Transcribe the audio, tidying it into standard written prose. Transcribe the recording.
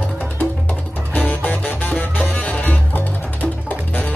(no speech)